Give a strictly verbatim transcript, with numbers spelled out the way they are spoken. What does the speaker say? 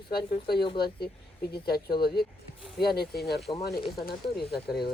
З Харківської області п'ятдесят чоловік, п'яниці і наркомани, і санаторій закрили.